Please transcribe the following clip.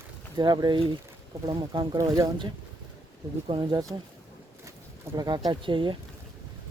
જ્યારે આપણે એ કપડામાં કામ કરવા જવાનું છે તો દુકાને જશું. આપણા કાકા જ છે એ.